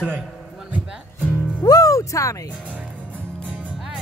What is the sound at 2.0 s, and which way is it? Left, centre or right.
Speech, left.